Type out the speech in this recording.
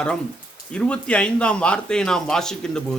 25ஆம் வார்த்தையை நாம் வாசிக்கின்ற போது.